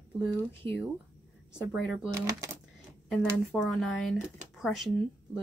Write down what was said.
Blue Hue, it's a brighter blue, and then 409 Prussian Blue.